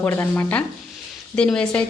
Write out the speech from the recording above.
అనమాట. దీన్ని వేసి.